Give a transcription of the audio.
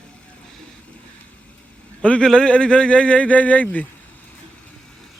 ওদিক দিয়ে, এদিক, এদিক, এদিক, এদিক, এদিক, এদিক।